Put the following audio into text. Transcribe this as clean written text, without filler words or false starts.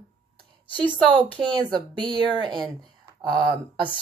She sold cans of beer and a